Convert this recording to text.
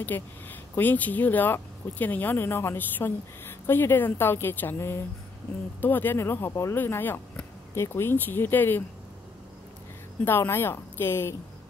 Chị cũng yên chỉ dư了，cũng chỉ là nhỏ nữa nó họ nó xuân có dư đây lần tàu chị chẳng nữa tua tiền nữa nó họ bảo lư nãy vậy chị cũng yên chỉ dư đây đi tàu nãy vậy chị.